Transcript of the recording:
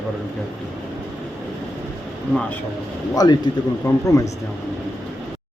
পারবেন পেয়ারটি। মাশাআল্লাহ, কোয়ালিটিতে কোনো কম্প্রোমাইজ নেই আলহামদুলিল্লাহ।